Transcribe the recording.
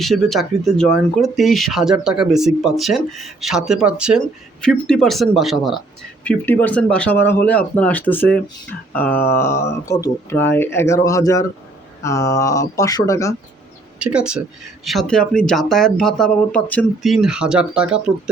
হিসেবে চাকরিতে জয়েন করে 23,000 টাকা বেসিক পাচ্ছেন, সাথে পাচ্ছেন 50% বাসা ভাড়া। 50% বাসা ভাড়া হলে আপনার আসতেছে কত, প্রায় 11,500 টাকা, ঠিক আছে। সাথে আপনি যাতায়াত ভাতা বাবদ পাচ্ছেন 3,000 টাকা প্রত্যেক।